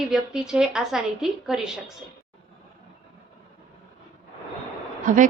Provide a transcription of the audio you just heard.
વ્યક્તિ છે આસાનીથી કરી શકશે. હવે.